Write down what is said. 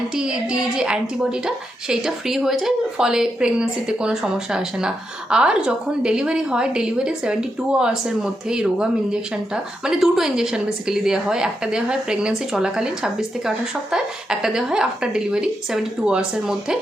Anti D যে অ্যান্টিবডিটা সেইটা free হয়ে যায়, ফলে প্রেগনেন্সিতে কোনো সমস্যা আসে না। আর যখন ডেলিভারি হয়, ডেলিভারি 72 আওয়ার্সের মধ্যে এই রোগাম ইঞ্জেকশনটা, মানে দুটো ইঞ্জেকশন বেসিক্যালি দেওয়া হয়। একটা দেওয়া হয় প্রেগনেন্সি চলাকালীন 26 থেকে 28 সপ্তাহে, একটা দেওয়া হয় আফটার ডেলিভারি 72 আওয়ার্সের মধ্যে।